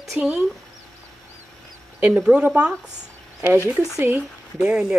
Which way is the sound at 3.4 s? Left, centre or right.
Left.